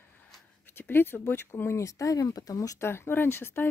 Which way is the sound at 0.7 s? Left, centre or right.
Left.